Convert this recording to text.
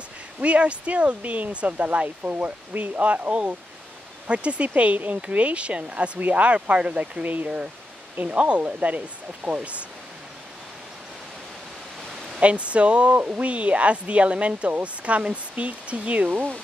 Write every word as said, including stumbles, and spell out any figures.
We are still beings of the light, for we are all participate in creation as we are part of the Creator in all that is, of course. And so we, as the elementals, come and speak to you.